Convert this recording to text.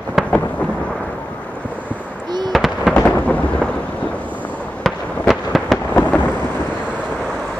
И.